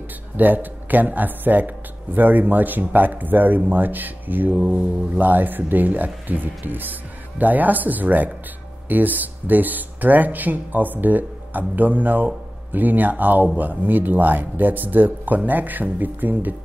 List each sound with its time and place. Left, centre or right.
0.4 s speech: right